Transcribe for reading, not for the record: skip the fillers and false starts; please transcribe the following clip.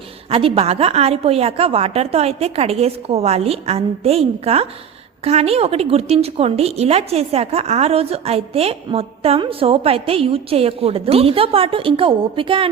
అది బాగా ఆరిపోయాక వాటర్తో అయితే కడిగేసుకోవాలి, అంతే. ఇంకా కానీ ఒకటి గుర్తుంచుకోండి, ఇలా చేశాక ఆ రోజు అయితే మొత్తం సోప్ అయితే యూజ్ చేయకూడదు. దీనితో పాటు ఇంకా ఓపిక.